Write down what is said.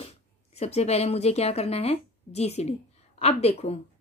सबसे पहले मुझे क्या करना है, GCD। अब देखो।